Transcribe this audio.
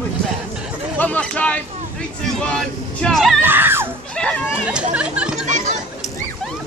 One more time. 3, 2, 1, jump!